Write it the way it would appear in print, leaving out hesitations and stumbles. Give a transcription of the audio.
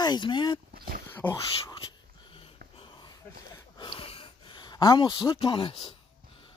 Guys, man. Oh, shoot. I almost slipped on this.